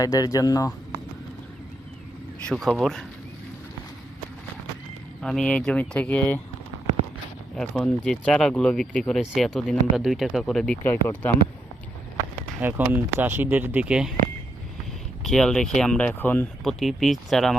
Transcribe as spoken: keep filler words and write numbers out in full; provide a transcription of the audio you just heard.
ভাইদের জন্য সুখবর, আমি এই জমি থেকে এখন যে চারাগুলো বিক্রি করেছি, এতদিন আমরা দুই টাকা করে বিক্রয় করতাম। এখন চাষিদের দিকে খেয়াল রেখে আমরা এখন প্রতি পিস চারা।